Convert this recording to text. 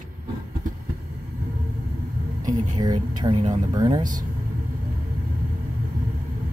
You can hear it turning on the burners.